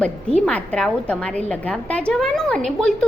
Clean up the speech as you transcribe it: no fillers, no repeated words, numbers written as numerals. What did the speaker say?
બધી માત્રાઓ તમારે લગાવતા જવાનું અને બોલતું.